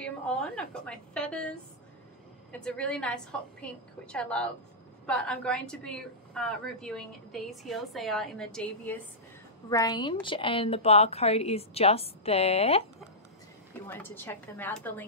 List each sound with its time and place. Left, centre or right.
0.0 s a woman's voice: centre
13.7 s a woman's voice: centre